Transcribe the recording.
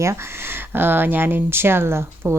ഞാൻ ഇൻഷാ അല്ലാ.